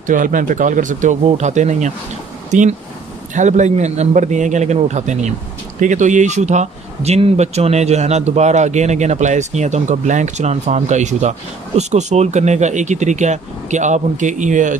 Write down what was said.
हो, हेल्पलाइन पे कॉल कर सकते हो, वो उठाते नहीं हैं। 3 हेल्पलाइन नंबर दिए हैं लेकिन वो उठाते नहीं हैं, ठीक है। तो ये इशू था, जिन बच्चों ने जो है ना दोबारा again again applies किए हैं तो उनका ब्लैंक चलान फॉर्म का इशू था। उसको सोल्व करने का एक ही तरीका है कि आप उनके।